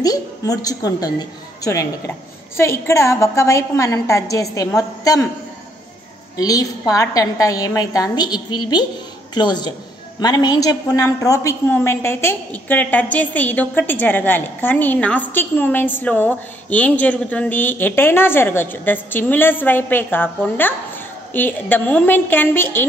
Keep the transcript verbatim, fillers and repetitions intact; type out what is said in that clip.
ముడుచుకుంటుంది. చూడండి ఇక్కడ. సో ఇక్కడ ఒకవైపు మనం టచ్ చేస్తే మొత్తం లీఫ్ పార్ట్ అంతా ఏమైతుంది? It will be closed. మనం ఏం చెప్పుకున్నాం? ట్రోపిక్ మూమెంట్ అయితే ఇక్కడ టచ్ చేస్తే ఇదొక్కటి జరగాలి. కానీ నాస్టిక్ మూమెంట్స్లో ఏం జరుగుతుంది? ఎటైనా జరగచ్చు. The stimulus వైపే కాకుండా ఈ the movement can be.